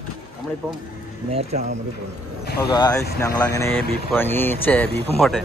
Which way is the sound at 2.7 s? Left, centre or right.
Centre.